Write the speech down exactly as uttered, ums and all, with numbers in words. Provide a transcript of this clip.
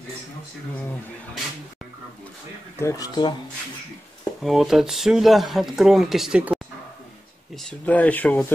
Так что вот отсюда, от кромки стекла, и сюда еще вот.